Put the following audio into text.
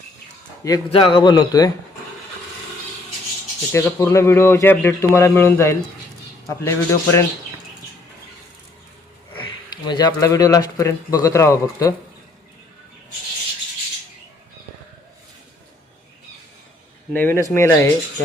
एक जागा बनवतोय, तर त्याचा पूर्ण व्हिडिओचे अपडेट तुम्हाला मिळून जाईल आपल्या व्हिडिओपर्यंत, म्हणजे आपला व्हिडिओ लास्टपर्यंत बघत राहा फक्त. नवीनच मेल आहे.